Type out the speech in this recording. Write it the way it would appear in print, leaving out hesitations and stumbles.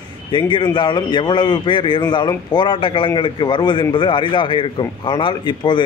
எங்கிருந்தாலும் எவ்வளவு பேர் இருந்தாலும் போராட்ட களங்களுக்கு வருவதென்பது அரிதாக இருக்கும். ஆனால் இப்போது.